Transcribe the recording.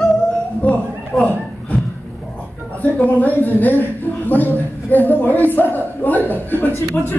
Oh. I think my name's in there. Mate, yeah, no worries. Right. What's your